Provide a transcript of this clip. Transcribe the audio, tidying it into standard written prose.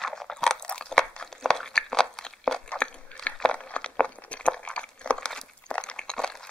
(no speech)